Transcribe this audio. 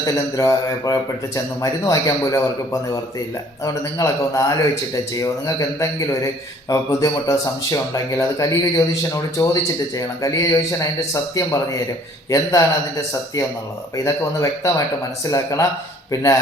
പ്പെട്ട് ചെന്ന് മരുന്ന് വാങ്ങിക്കാൻ പോലും അവർക്കിപ്പോൾ നിവർത്തിയില്ല. അതുകൊണ്ട് നിങ്ങളൊക്കെ ഒന്ന് ആലോചിച്ചിട്ടേ ചെയ്യുമോ. നിങ്ങൾക്ക് എന്തെങ്കിലും ഒരു ബുദ്ധിമുട്ടോ സംശയം ഉണ്ടെങ്കിൽ അത് കലിയുഗ ജ്യോതിഷനോട് ചോദിച്ചിട്ട് ചെയ്യണം. കലിയുഗ ജ്യോതിഷൻ അതിന്റെ സത്യം പറഞ്ഞു തരും, എന്താണ് അതിന്റെ സത്യം എന്നുള്ളത്. അപ്പോൾ ഇതൊക്കെ ഒന്ന് വ്യക്തമായിട്ട് മനസ്സിലാക്കണം. പിന്നെ.